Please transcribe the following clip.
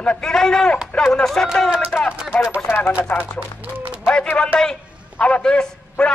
हुन दिँदैनौँ र हुन सक्दैन मित्र, म यो घोषणा गर्न चाहन्छु। म यति भन्दै अब देश पुरा।